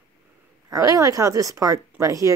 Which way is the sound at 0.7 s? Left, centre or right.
Centre.